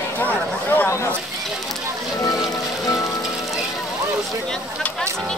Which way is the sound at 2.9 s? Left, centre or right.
Left.